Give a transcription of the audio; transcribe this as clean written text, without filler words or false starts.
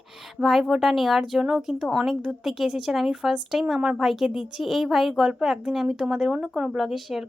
ভাইফোঁটা নেওয়ার জন্য। কিন্তু অনেক দূর থেকে এসেছে আর আমি ফার্স্ট টাইম আমার ভাইকে দিচ্ছি। এই ভাইয়ের গল্প একদিন আমি তোমাদের অন্য কোনো ব্লগে শেয়ার।